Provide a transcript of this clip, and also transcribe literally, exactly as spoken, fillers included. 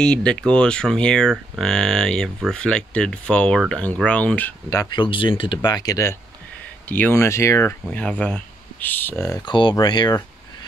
Lead that goes from here, uh, you have reflected, forward and ground. That plugs into the back of the, the unit here. We have a, a Cobra here.